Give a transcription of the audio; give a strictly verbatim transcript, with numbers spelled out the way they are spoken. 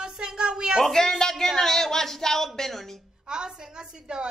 Senga, we are Ogenda genda naye wakitaawo Benoni. Ah, senga, sidda.